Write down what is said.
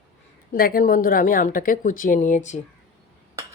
দেখেন বন্ধুরা, আমি আমটাকে কুচিয়ে নিয়েছি।